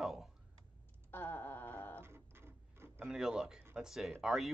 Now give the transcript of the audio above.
Oh. I'm gonna go look. Let's see. Are you